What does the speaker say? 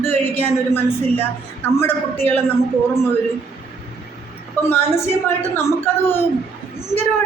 കഴിക്കാനൊരു മനസ്സില്ല. നമ്മുടെ കുട്ടികളെ നമുക്ക് ഓർമ്മ വരും. അപ്പം മാനസികമായിട്ട് നമുക്കത് ഭയങ്കരമായിട്ട്.